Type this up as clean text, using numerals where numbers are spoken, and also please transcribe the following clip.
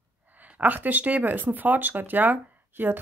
Acht der Stäbe ist ein Fortschritt, ja. Hier.